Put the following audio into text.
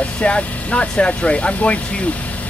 Not saturate, I'm going to